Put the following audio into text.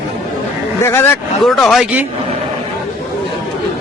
দেখা যাক গরুটা হয় কি।